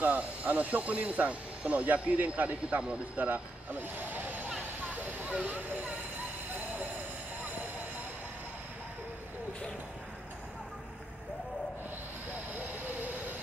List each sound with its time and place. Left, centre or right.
0.0 s speech: right
4.1 s a sound: right
5.3 s speech: right